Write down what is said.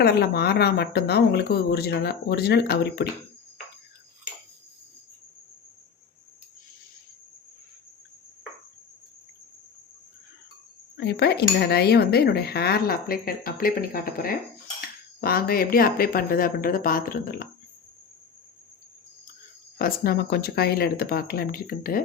கலரில் மாறினா மட்டும்தான் உங்களுக்கு ஒரிஜினல் அவுரிப்பொடி. இப்போ இந்த டையை வந்து என்னுடைய ஹேரில் அப்ளை பண்ணி காட்ட போகிறேன். வாங்க எப்படி அப்ளை பண்ணுறது அப்படின்றத பார்த்துட்டு வந்துடலாம். ஃபஸ்ட் நம்ம கொஞ்சம் கையில் எடுத்து பார்க்கலாம் எப்படி இருக்குன்ட்டு.